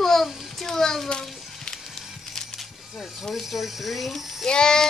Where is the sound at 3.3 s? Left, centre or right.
Centre.